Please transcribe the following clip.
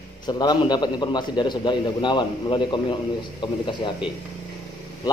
Setelah mendapat informasi dari Saudara Indra Gunawan melalui komunikasi HP.